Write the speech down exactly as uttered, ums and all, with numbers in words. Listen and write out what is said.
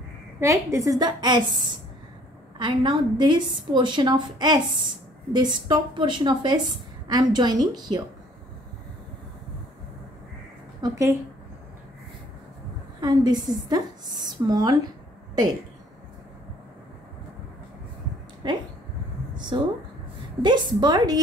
Right? This is the S. And now this portion of S, this top portion of S, I am joining here. Okay. And this is the small tail, right? So this bird